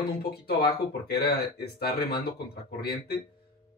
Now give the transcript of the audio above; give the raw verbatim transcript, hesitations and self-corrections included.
Un poquito abajo porque era estar remando contra corriente.